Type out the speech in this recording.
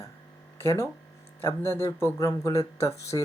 কেন? আপনাদের প্রোগ্রামগুলোর তাফসির।